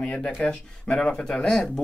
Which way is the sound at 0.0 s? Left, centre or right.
Left.